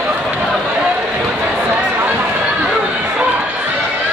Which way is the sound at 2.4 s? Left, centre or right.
Centre.